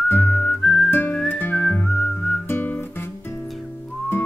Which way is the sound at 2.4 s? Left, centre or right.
Left.